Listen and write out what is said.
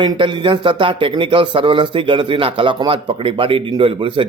Intelligence તથા technical સર્વેલન્સથી ગણતરીના કલાકોમાં જ પકડી પાડી ડિંડોલી પોલીસે.